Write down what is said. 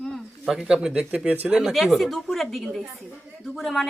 তাকে কি আপনি দেখতে পেয়েছিলেন না কি হলো? দেখছি, দুপুরের দিকে দেখছি, দুপুরে মানে।